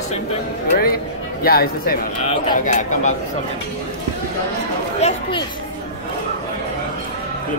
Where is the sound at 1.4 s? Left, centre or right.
Left.